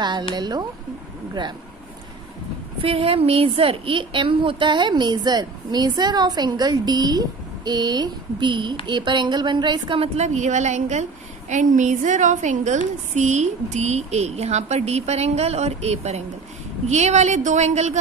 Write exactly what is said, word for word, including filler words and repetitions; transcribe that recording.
Parallelogram. फिर है major, ये एम होता है measure, measure of angle D A B, A पर एंगल बन रहा है, इसका मतलब ये वाला angle, and measure of angle C D A, यहाँ पर डी पर एंगल और ए पर एंगल, ये वाले दो एंगल का।